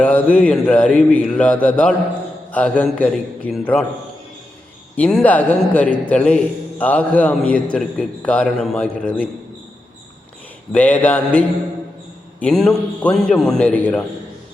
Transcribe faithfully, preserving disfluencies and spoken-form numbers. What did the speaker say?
வராது என்ற அறிவு இல்லாததால் அகங்கரிக்கின்றான். இந்த அகங்கரித்தலே ஆகாமியத்திற்கு காரணமாகிறது. வேதாந்தி இன்னும் கொஞ்சம் முன்னேறுகிறான்.